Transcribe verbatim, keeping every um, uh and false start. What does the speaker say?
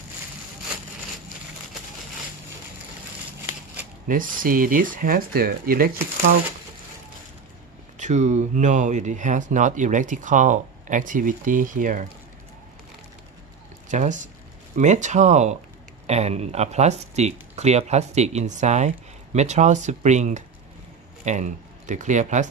Let's see, this has the electrical to no, it has not electrical activity here. Just metal and a plastic, clear plastic inside, metal spring and the clear plastic.